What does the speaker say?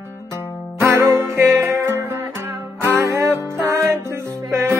I don't care. I have time to spare.